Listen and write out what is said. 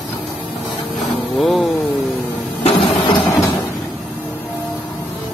Wow.